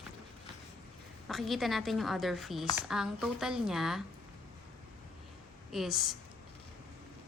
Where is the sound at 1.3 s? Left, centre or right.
Centre.